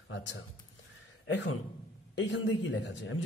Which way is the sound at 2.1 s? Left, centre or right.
Left.